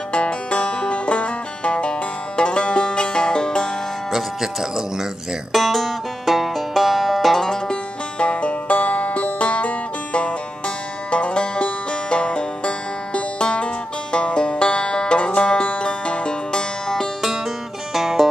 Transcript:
Really get that little move there.